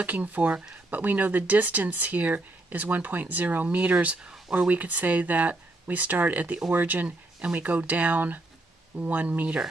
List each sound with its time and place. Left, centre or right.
0.0 s speech: right
4.6 s speech: right